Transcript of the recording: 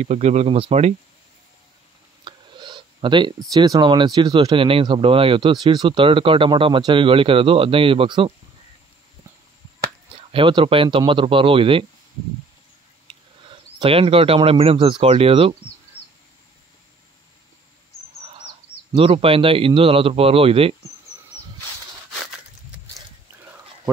Miss ಮಾಡಿ. ಮತ್ತು seeds ನೋಡೋಣ, ಸೀಡ್ಸು ಅಷ್ಟೇ ನಿನ್ನೆಗಿಂತ ಸ್ವಲ್ಪ ಡೌನ್ ಆಗಿತ್ತು. Seeds third call tomato ಮಚ್ಚಾಗಿ ಗೋಳಿಕರದು 15 box 50 ರೂಪಾಯಿಂದ 90 ರೂಪಾಯಿವರೆಗೂ ಹೋಗಿದೆ. Second call tomato medium size quality ಇರೋದು 100 ರೂಪಾಯಿಂದ 240 ರೂಪಾಯಿವರೆಗೂ ಹೋಗಿದೆ.